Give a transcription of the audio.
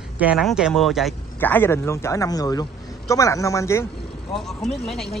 Che nắng che mưa chạy cả gia đình luôn, chở 5 người luôn. Có máy lạnh không anh Chiến? Không biết máy lạnh.